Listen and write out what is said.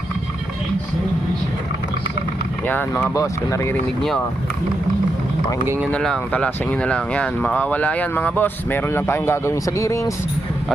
Yan mga boss, kung naririnig nyo, pakinggan nyo na lang, talasan nyo na lang. Yan, makawala yan mga boss. Meron lang tayong gagawin sa gearings.